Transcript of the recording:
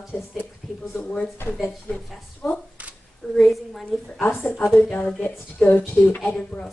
Autistic People's Awards Convention and Festival. We're raising money for us and other delegates to go to Edinburgh,